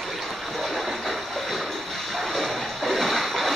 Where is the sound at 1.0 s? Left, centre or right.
Centre.